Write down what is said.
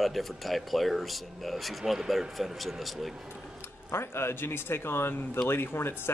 Of different type players, and she's one of the better defenders in this league. All right, Jenny's take on the Lady Hornets.